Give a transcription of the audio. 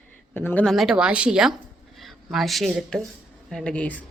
അപ്പം നമുക്ക് നന്നായിട്ട് വാഷ് ചെയ്യാം. വാഷ് ചെയ്തിട്ട് വേണ്ട ഗേസ്.